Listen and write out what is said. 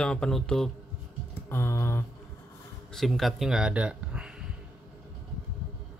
Sama penutup SIM cardnya nggak ada.